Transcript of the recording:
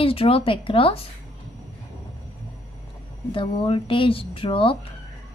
Drop across the voltage drop.